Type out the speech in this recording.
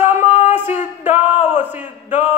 Sama siddha siddha.